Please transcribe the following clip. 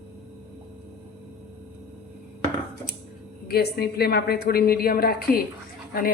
ગેસની ફ્લેમ આપણે થોડી મીડિયમ રાખી અને